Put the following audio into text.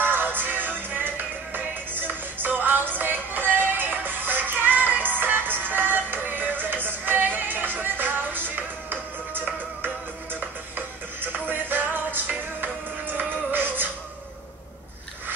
You can't erase, so I'll take blame. But I can't accept that we're estranged without you. Without you.